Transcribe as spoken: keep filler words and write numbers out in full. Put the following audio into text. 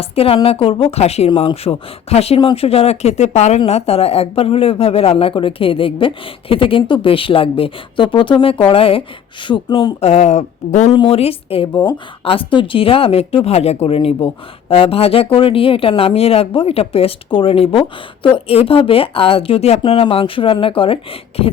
আজকে রান্না করব খাসির মাংস। খাসির মাংস যারা খেতে পারেন না তারা একবার হলে এভাবে রান্না করে খেয়ে দেখবেন, খেতে কিন্তু বেশ লাগবে। তো প্রথমে কড়াইয়ে শুকনো গোলমরিচ এবং আস্ত জিরা আমি একটু ভাজা করে নিব। ভাজা করে নিয়ে এটা নামিয়ে রাখবো, এটা পেস্ট করে নিব। তো এভাবে যদি আপনারা মাংস রান্না করেন।